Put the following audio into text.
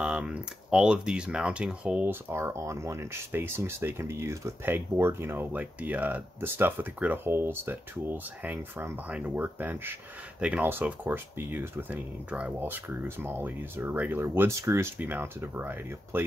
All of these mounting holes are on 1-inch spacing, so they can be used with pegboard, you know, like the stuff with the grid of holes that tools hang from behind a workbench. They can also, of course, be used with any drywall screws, mollies, or regular wood screws to be mounted a variety of places.